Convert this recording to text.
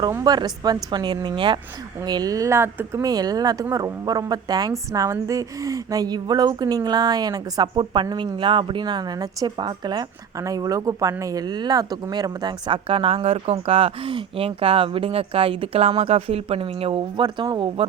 ரொம்ப ரெஸ்பான்ஸ் பண்ணியிருந்தீங்க. உங்கள் எல்லாத்துக்குமே ரொம்ப ரொம்ப thanks. நான் இவ்வளவுக்கு நீங்களாம் எனக்கு சப்போர்ட் பண்ணுவீங்களா அப்படின்னு நான் நினச்சே பார்க்கல. ஆனால் இவ்வளவுக்கு பண்ண எல்லாத்துக்குமே ரொம்ப thanks. அக்கா நாங்கள் இருக்கோம்க்கா, ஏன்க்கா விடுங்கக்கா, இதுக்கெல்லாமாக்கா ஃபீல் பண்ணுவீங்க. ஒவ்வொருத்தவங்களும் ஒவ்வொரு.